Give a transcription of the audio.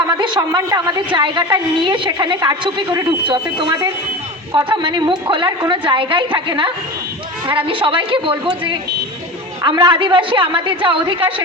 আমাদের সম্মানটা, আমাদের জায়গাটা নিয়ে সেখানে কারচুপি করে ঢুকছো। অতএব তোমাদের কথা মানে মুখ খোলার কোনো জায়গাই থাকে না। আর আমি সবাইকে বলবো যে আমরা আদিবাসী, আমাদের যা অধিকার।